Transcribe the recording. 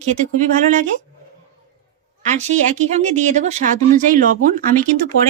খেতে খুবই ভালো লাগে। আর সেই একই সঙ্গে দিয়ে দেবো স্বাদ অনুযায়ী লবণ। আমি কিন্তু পরে